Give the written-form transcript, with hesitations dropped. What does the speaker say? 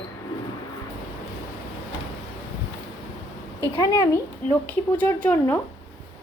এখানে আমি লক্ষ্মী পুজোর জন্য।